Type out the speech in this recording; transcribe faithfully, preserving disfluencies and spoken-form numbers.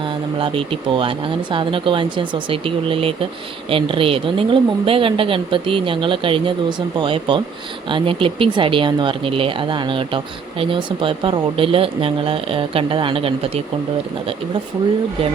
നമ്മൾ ആ വീട്ടിൽ പോകാൻ. അങ്ങനെ സാധനമൊക്കെ വാങ്ങിച്ച് ഞാൻ സൊസൈറ്റിക്കുള്ളിലേക്ക് എന്റർ ചെയ്തു. നിങ്ങൾ മുമ്പേ കണ്ട ഗണപതി ഞങ്ങൾ കഴിഞ്ഞ ദിവസം പോയപ്പോൾ, ഞാൻ ക്ലിപ്പിങ്സ് ആഡ് ചെയ്യാമെന്ന് പറഞ്ഞില്ലേ, അതാണ് കേട്ടോ. കഴിഞ്ഞ ദിവസം പോയപ്പോൾ റോഡിൽ ഞങ്ങൾ കണ്ടതാണ് ഗണപതിയെ കൊണ്ടുവരുന്നത്. ഇവിടെ ഫുൾ.